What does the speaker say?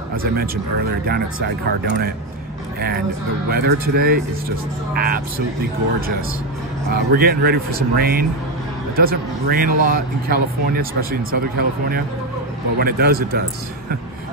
As I mentioned earlier, down at Sidecar Donut, and the weather today is just absolutely gorgeous. We're getting ready for some rain. It doesn't rain a lot in California, especially in Southern California, but when it does, it does.